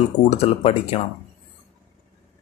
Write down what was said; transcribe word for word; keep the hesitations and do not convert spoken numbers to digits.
കൂടുതൽ പഠിക്കണം.